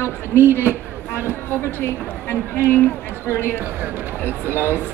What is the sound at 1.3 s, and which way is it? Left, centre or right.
Speech, left.